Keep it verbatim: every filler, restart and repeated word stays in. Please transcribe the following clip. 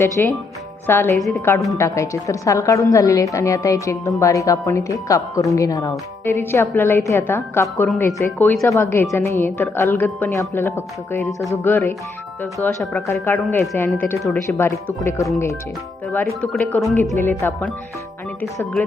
त्याचे साल आहे जे ते काढून टाकायचे. तर साल काढून झालेले आहेत आणि आता याचे एकदम बारीक आपण इथे काप करून घेणार आहोत. कैरीची आपल्याला इथे आता काप करून घ्यायचं आहे. कोयीचा भाग घ्यायचा नाही आहे, तर अलगदपणे आपल्याला फक्त कैरीचा जो गर आहे तर तो अशा प्रकारे काढून घ्यायचा आहे आणि त्याचे थोडेसे बारीक तुकडे करून घ्यायचे. तर बारीक तुकडे करून घेतलेले आहेत आपण आणि ते सगळे.